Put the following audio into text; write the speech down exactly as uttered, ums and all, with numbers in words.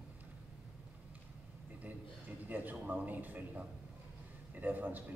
Det er, det, det er de der to magnetfelter. Det er derfor, han spiller.